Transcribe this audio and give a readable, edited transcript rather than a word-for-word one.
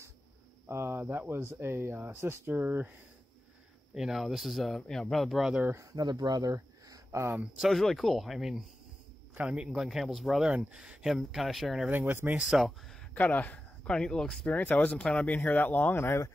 That was a sister. You know, this is a, you know, another brother, another brother. So it was really cool. I mean, kind of meeting Glen Campbell's brother and him kind of sharing everything with me. So kind of neat little experience. I wasn't planning on being here that long, and I